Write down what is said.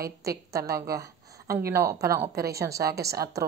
High-tech talaga. Ang ginawa palang operation sa akin sa.